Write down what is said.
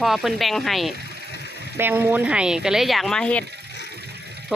พ่อเพิ่นแบ่งให้ แบ่งมูลให้ก็เลยอยากมาเฮ็ด